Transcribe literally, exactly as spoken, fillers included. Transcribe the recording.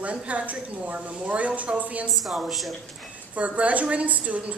Glenn Patrick Moore Memorial Trophy and Scholarship for a graduating student.